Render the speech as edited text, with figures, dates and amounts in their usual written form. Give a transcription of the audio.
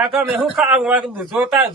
અમે શું ખાવું? જોતા.